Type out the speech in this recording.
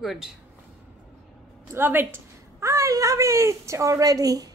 Good. Love it. I love it already.